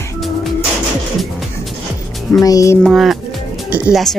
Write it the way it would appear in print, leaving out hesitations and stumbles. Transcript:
May mga lesser.